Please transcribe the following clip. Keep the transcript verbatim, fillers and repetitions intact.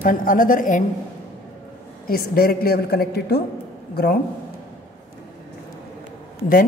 And another end is directly I will connect it to ground. Then